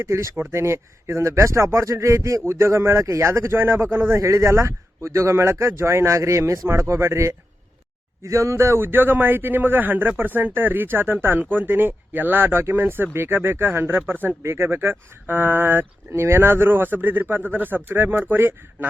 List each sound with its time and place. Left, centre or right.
0.0 s speech: right
2.4 s a man's voice: right